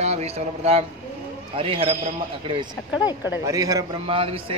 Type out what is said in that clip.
అభీష్టఫలప్రదాం హరిహర బ్రహ్మ అక్కడ వేసి అక్కడ ఇక్కడ హరిహర బ్రహ్మాది.